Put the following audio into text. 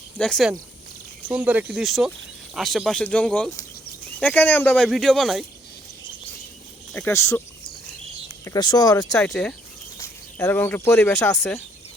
দেখছেন সুন্দর একটি দৃশ্য, আশেপাশে জঙ্গল। এখানে আমরা ভাই ভিডিও বানাই। একটা শহরের চাইতে এরকম একটা পরিবেশ আছে।